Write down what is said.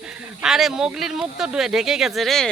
আরে মোগলির মুখ তো ঢেকে গেছে রে।